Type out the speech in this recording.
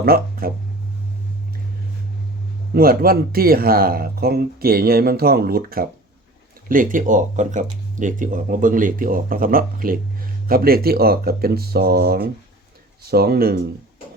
เนาะครับ งวดวันที่5ของเก๋ใหญ่เมืองทองหลุดครับ เลขที่ออกก่อนครับ เลขที่ออกมาเบิ่งเลขที่ออกเนาะครับเนาะเลขครับเลขที่ออกก็เป็น2 2 1